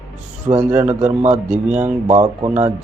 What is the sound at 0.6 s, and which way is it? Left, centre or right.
Speech, centre.